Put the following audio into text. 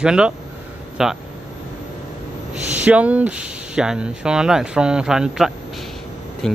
圈的，在松山站。